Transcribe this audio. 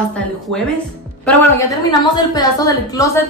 Hasta el jueves. Pero bueno, ya terminamos el pedazo del closet.